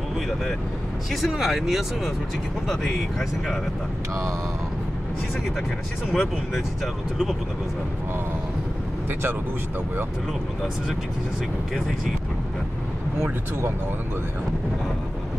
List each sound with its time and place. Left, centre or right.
1.1 s speech: centre
6.1 s speech: centre
13.2 s speech: right